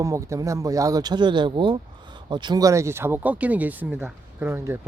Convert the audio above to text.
먹기 때문에 한번 약을 쳐줘야 되고, 중간에 이렇게 잡아 꺾이는 게 있습니다. 그런 게.